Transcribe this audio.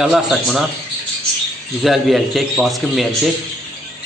Ayarlarsak buna güzel bir erkek, baskın bir erkek.